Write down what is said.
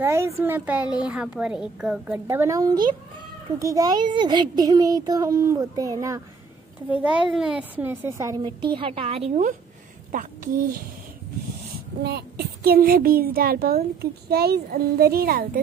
Guys मैं पहले यहाँ पर एक गड्ढा बनाऊंगी, क्योंकि गाइस गड्ढे में ही तो हम होते हैं ना। तो फिर गाइस मैं इसमें से सारी मिट्टी हटा रही हूँ ताकि मैं इसके अंदर बीज डाल पाऊँ, क्योंकि गाइस अंदर ही डालते।